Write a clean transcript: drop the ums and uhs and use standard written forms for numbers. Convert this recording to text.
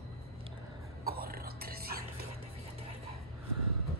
Corro 300. Fíjate, fíjate, verga.